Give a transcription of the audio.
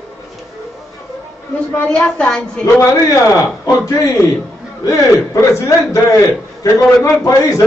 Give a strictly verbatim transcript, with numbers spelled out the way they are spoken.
Luz María Sánchez. Luz María, ok. Sí, presidente que gobernó el país.